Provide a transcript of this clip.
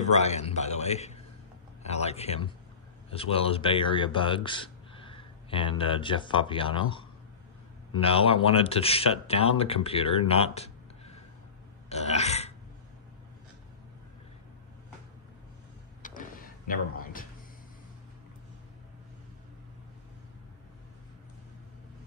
Ryan, by the way. I like him, as well as Bay Area Bugs and Jeff Fabiano. No, I wanted to shut down the computer, not... Ugh. Never mind.